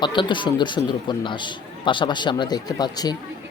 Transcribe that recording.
অত্যন্ত সুন্দর সুন্দর উপন্যাস। পাশাপাশি আমরা দেখতে পাচ্ছি।